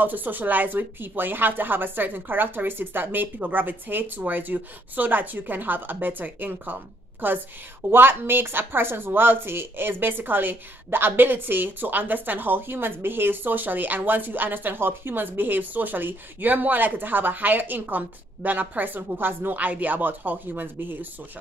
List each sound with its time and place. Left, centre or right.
0.0 s speech: right